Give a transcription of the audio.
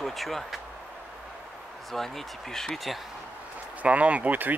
Что, чё? Звоните, пишите. В основном будет видео.